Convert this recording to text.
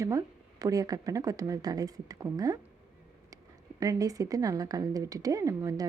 கொஞ்சமாக பொடியாக கட் பண்ண கொத்தமல்லி தழை சேர்த்துக்கோங்க. ரெண்டையும் சேர்த்து நல்லா கலந்து விட்டுட்டு நம்ம வந்து.